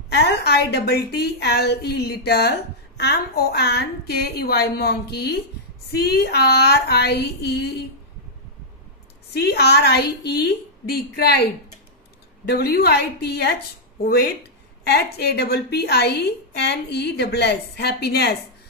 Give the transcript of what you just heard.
LITTLE little, MONKEY monkey, CRIED cried, WITH with, HAPPINESS happiness.